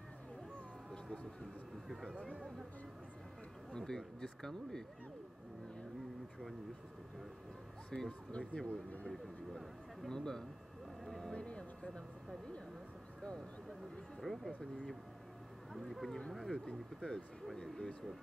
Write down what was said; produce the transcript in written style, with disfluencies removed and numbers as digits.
За что, собственно, дисквалификация. Ну ты дисканули их, нет? Ничего они, видишь, выступают. Свинство. Просто, но их не было на брифинге, говорят. Ну да. Мария, когда мы заходили, она сказала, что... Второй вопрос, они не понимают и не пытаются понять. То есть вот.